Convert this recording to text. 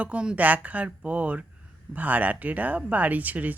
রকম দেখার পর ভাড়াটেরা বাড়ি ছেড়ে।